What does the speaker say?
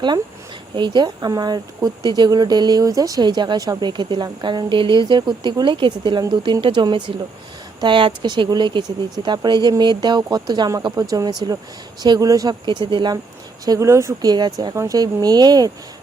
রাখলাম। এই যে আমার কুর্তি যেগুলো ডেলি ইউজের সেই জায়গায় সব রেখে দিলাম, কারণ ডেলি ইউজের কুর্তিগুলোই কেচে দিলাম, দু তিনটে জমেছিল, তাই আজকে সেগুলোই কেচে দিয়েছি। তারপরে এই যে মেয়ের দেহ কত জামা কাপড় জমেছিল সেগুলো সব কেচে দিলাম, সেগুলোও শুকিয়ে গেছে। এখন সেই মেয়ের